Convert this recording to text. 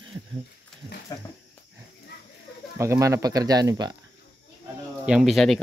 Bagaimana pekerjaan ini, Pak? Yang bisa.